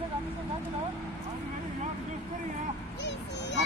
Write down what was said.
Hadi verin ya, gösterin ya.